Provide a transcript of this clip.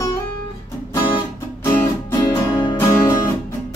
(no speech)